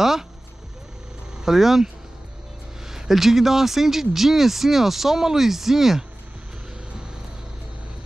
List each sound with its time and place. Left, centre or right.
1.4 s speech: centre
2.9 s speech: centre